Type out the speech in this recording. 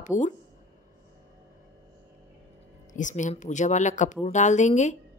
कपूर, इसमें हम पूजा वाला कपूर डाल देंगे।